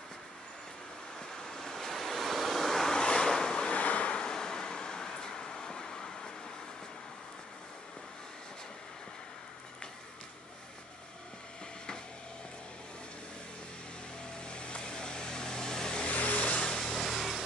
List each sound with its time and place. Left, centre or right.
1.4 s waves: centre
2.9 s waves: left
3.7 s waves: left
4.1 s vehicle: left
14.4 s vehicle: left
16.1 s vehicle: left
16.6 s a sound: centre
16.9 s a sound: centre